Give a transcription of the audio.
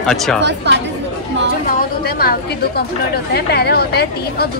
अच्छा। First part is जो mouth होता है, माउथ के दो कंपोनेंट होते हैं, पहले होता है टीथ और।